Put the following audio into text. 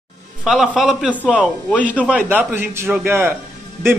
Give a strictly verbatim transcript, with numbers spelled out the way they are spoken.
Fala, fala pessoal, hoje não vai dar pra gente jogar The